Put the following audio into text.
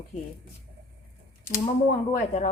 เค มีมะม่วงด้วยแต่เรา